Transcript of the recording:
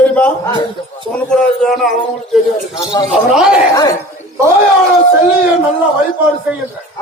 தெரியுமா? சொல்லக்கூடாது, வேணாம், அவங்களுக்கு தெரியாது. அதனால தாயான செல்லியை நல்லா வழிபாடு செய்யுங்க.